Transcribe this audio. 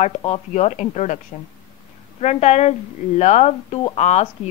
Of your introduction. Frontier love to ask.